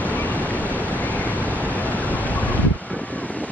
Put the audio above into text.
(no speech)